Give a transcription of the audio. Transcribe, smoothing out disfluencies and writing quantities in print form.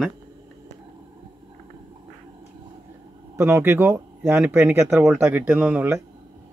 ഇപ്പോൾ നോക്കിക്കോ, ഞാനിപ്പോൾ എനിക്ക് എത്ര വോൾട്ടാണ് കിട്ടുന്നതെന്നുള്ളത്.